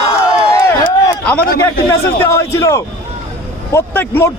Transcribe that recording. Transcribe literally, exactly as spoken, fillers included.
আমাদেরকে একটি মেসেজ দেওয়া হয়েছিল, প্রত্যেক।